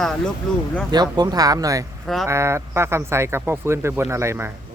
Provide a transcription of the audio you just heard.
ลบหลู่เนาะ เดี๋ยวผมถามหน่อย ครับ ป้าคำใสกับพ่อฟื้นไปบนอะไรมา